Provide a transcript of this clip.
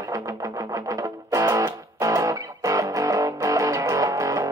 (no speech)